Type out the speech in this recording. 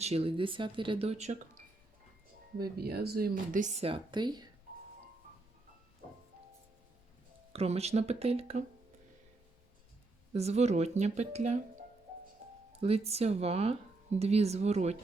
Закінчили 10-й рядочок, вив'язуємо 10-й, кромочна петелька, зворотня петля, лицьова, дві зворотні.